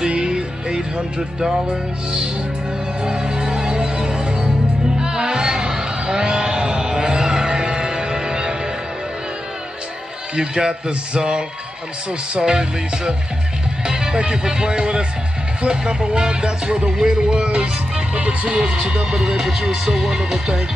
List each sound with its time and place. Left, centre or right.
0.0 s music: right
1.4 s speech: right
3.0 s music: right
10.3 s speech: right
13.8 s music: right
14.1 s speech: right
18.5 s speech: right
20.0 s music: centre